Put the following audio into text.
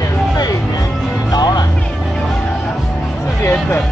废园区导览是连的。